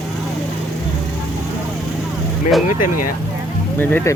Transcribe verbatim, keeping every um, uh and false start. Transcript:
Mei mui te mi ne. Mei mui te.